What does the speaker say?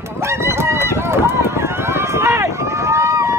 Slide!